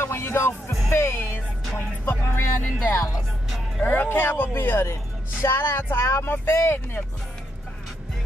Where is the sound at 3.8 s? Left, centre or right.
Left.